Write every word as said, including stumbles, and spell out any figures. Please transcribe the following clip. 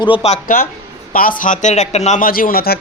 পুরো পাক্কা পাঁচ হাতের একটা নামাজি ওনা থাক।